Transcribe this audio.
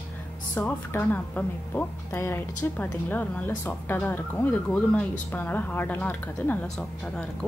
சாஃப்டான அப்பம் இப்போது தயாராகிடுச்சு. பார்த்தீங்களா, ஒரு நல்ல சாஃப்டாக தான் இருக்கும். இது கோதுமை யூஸ் பண்ணனால ஹார்டெல்லாம் இருக்காது, நல்லா சாஃப்டாக தான் இருக்கும்.